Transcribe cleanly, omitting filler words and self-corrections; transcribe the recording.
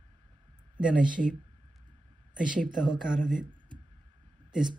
Then I shape the hook out of it. This